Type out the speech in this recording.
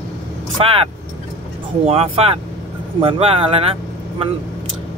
ฟาด หัวฟาดเหมือนว่าอะไรนะมัน